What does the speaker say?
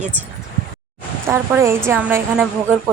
গিয়েছিলাম। তারপরে এই যে আমরা এখানে ভোগের।